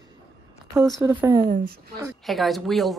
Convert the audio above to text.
Pose for the fans. Hey guys, we